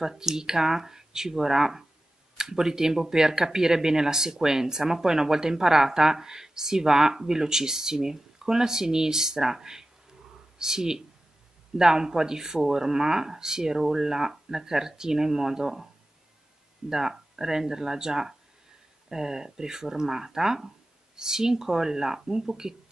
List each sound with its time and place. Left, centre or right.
0.0 s speech: centre
16.9 s speech: centre